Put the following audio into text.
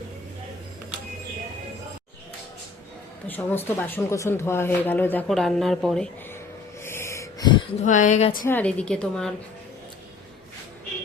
তো সমস্ত বাসন কোসন ধোয়া হয়ে গেল, দেখো রান্নার পরে ধোয়া হয়ে গেছে। আর এদিকে তোমার